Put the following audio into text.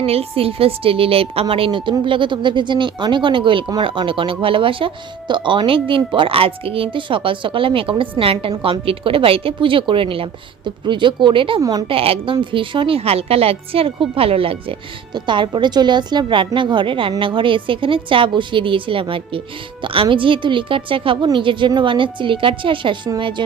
Channel Shilpa's daily life. আমার এই নতুন ব্লগে তোমাদেরকে জানাই অনেক অনেক welcome আর অনেক অনেক ভালোবাসা। তো অনেক দিন পর আজকে কিন্তু সকাল সকাল আমি একেবারে স্নান টান কমপ্লিট করে বাড়িতে পুজো করে নিলাম। তো পুজো করে না মনটা একদম ভীষণই হালকা লাগছে আর খুব ভালো লাগছে। তো তারপরে চলে আসলাম রান্নাঘরে। রান্নাঘরে এসে এখানে চা বসিয়ে দিয়েছিলাম আর কি। তো আমি যেহেতু লিকার চা খাবো, নিজের জন্য বানাচ্ছি লিকার চা আর শাশুড়ি মায়ের জন্য।